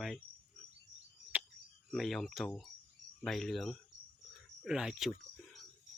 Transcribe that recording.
ว้ ไม่ยอมโต ใบเหลือง หลายจุด